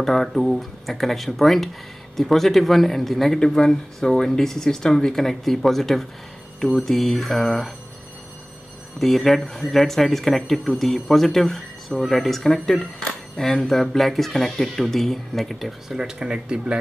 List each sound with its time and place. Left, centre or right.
0.0 s speech: centre
9.0 s speech: centre
16.0 s speech: centre